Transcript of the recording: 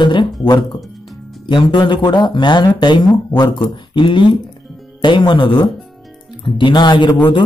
ಅಂದ್ರೆ work, M2 ಅಂದ್ರೆ ಕೂಡ man, time, work. ಇಲ್ಲಿ ಟೈಮ್ ಅನ್ನೋದು ದಿನ ಆಗಿರ್ಬೋದು.